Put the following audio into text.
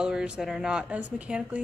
Followers that are not as mechanically